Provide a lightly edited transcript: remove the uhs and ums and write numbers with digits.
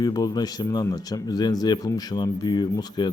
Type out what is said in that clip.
Büyü bozma işlemini anlatacağım. Üzerinize yapılmış olan büyü, muska ya